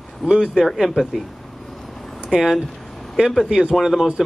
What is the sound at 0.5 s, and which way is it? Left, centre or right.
Speech, centre.